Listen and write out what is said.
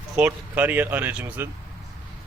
Ford Courier aracımızın.